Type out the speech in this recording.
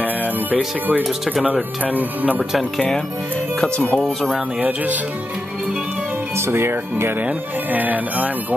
And basically just took another number 10 can, cut some holes around the edges so the air can get in, and I'm going